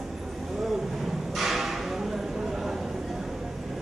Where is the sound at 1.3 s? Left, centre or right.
Centre.